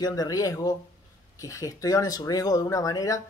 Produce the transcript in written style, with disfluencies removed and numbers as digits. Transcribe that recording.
De riesgo, que gestione su riesgo de una manera.